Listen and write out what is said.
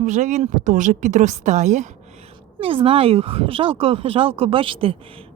Вже він теж підростає. Не знаю, жалко, жалко, бачите,